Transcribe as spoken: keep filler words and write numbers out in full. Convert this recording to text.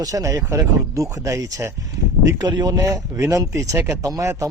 છે ને એ ખરેખર દુઃખદાયી છે. દીકરીઓને વિનંતી છે કે તમે.